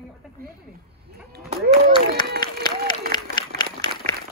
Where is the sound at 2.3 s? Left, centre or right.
Right.